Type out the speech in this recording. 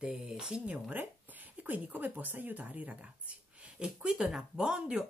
Signore, e quindi come posso aiutare i ragazzi. E qui Don Abbondio